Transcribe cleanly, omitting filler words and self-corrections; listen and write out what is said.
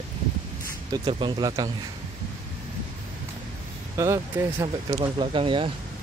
Itu gerbang belakangnya. Oke, sampai gerbang belakang ya.